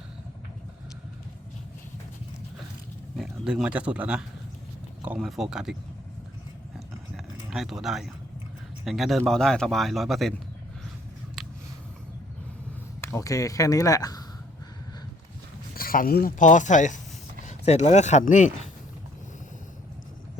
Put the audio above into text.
เนี่ยดึงมาจะสุดแล้วนะ กล้องไม่โฟกัสอีก เนี่ยให้ตัวได้ อย่างเงี้ยเดินเบาได้สบาย100%โอเค แค่นี้แหละ ขันพอใส่ เสร็จแล้วก็ขันนี่